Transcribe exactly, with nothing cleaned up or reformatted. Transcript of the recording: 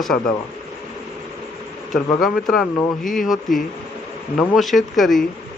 साधावा. तर बघा मित्रांनो, ही होती नमो शेतकरी.